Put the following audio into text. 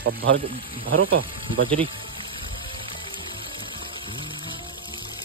अब भरो का बजरी।